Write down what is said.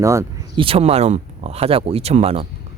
2천만 원 하자고. 2천만 원.